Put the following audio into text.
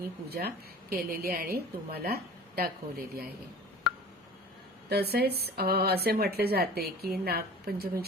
ही पूजा केलेली आणि तुम्हाला दाखवलेली आहे. तसेच असे म्हटले जाते की नागपंचमीची.